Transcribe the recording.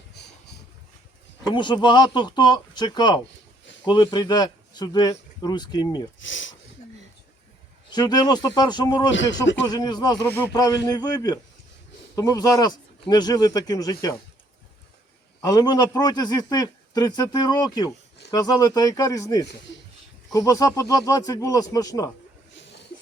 Тому що багато хто чекав, коли прийде сюди руський мір. Чи в 91-му році, якщо б кожен із нас зробив правильний вибір, то ми б зараз не жили таким життям. Але ми на протязі тих 30 років казали, та яка різниця? Ковбаса по 2,20 була смачна.